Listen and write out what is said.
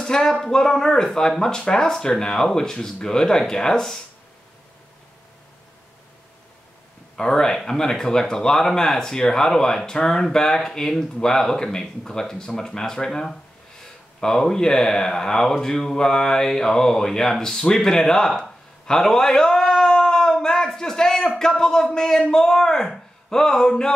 Happened? What on earth? I'm much faster now, which is good, I guess. All right, I'm gonna collect a lot of mass here. How do I turn back in? Wow, look at me. I'm collecting so much mass right now. Oh yeah, how do I... Oh yeah, I'm just sweeping it up. How do I... Oh, Max just ate a couple of me and more. Oh no.